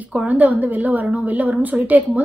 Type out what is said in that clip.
குழந்தை வந்து வெளில வரணும் வெளில வரணும்னு சொல்லிட்டே இருக்கும்போது.